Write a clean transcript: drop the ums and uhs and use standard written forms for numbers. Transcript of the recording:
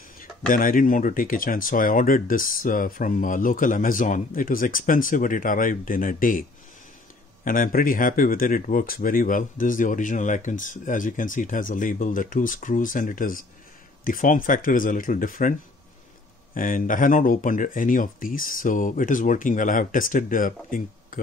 Then I didn't want to take a chance, so I ordered this from local Amazon. It was expensive, but it arrived in a day. And I'm pretty happy with it. It works very well. This is the original. As you can see, it has a label, the two screws, and it is, the form factor is a little different. And I have not opened any of these, so it is working well. I have tested, I think,